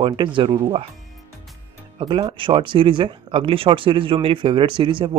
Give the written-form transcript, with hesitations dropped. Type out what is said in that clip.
ज़रूर हुआ। अगला शॉर्ट सीरीज़ है। अगली शॉर्ट सीरीज़ जो मेरी फेवरेट सीरीज़ है वो।